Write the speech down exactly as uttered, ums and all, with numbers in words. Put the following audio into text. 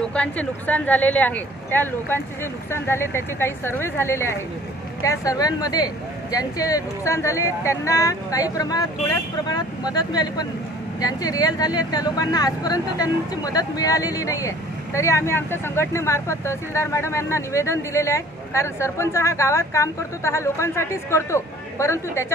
लोकांचे नुकसान झालेले आहे, त्या लोकांचे जे नुकसान झाले त्याचे काही सर्वे झालेले आहे. त्या सर्वांमध्ये ज्यांचे नुकसान झाले त्यांना काही प्रमाणात, थोड्याच प्रमाणात मदत मिळाली, पण ज्यांचे रिअल झाले त्या लोकांना आजपर्यंत त्यांची मदत मिळालेली नाही आहे. तरी आम्ही आमच्या संघटनेमार्फत तहसीलदार मॅडम यांना निवेदन दिलेले आहे, कारण सरपंच हा गावात काम करतो तर हा लोकांसाठीच करतो, परंतु त्याच्या.